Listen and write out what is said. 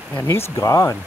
And he's gone.